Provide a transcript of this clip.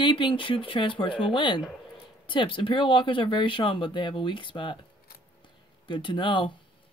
Escaping troop transports will win. Tips. Imperial walkers are very strong, but they have a weak spot. Good to know.